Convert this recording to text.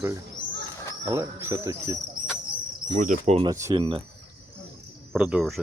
Але все-таки буде повноцінне продовження.